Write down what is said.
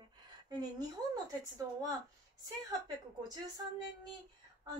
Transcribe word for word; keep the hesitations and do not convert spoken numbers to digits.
でね、日本の鉄道はせんはっぴゃくごじゅうさんねんにあ